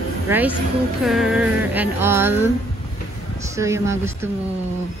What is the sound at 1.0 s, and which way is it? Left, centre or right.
Music, centre.